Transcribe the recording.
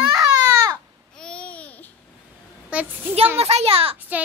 Hindi ako masaya.